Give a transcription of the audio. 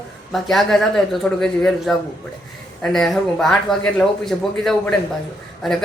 બાકી આગળ જતો હોય તો થોડુંક હજી વહેલું જાગવું પડે અને હરખું 8 વાગે એટલે ઓફિસે પહોંચી જવું પડે ને પાછું. અને.